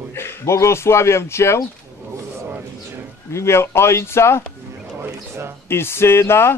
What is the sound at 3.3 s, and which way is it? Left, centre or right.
Speech, left.